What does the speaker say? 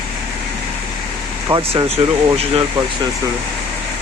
Park sensörü orijinal park sensörü.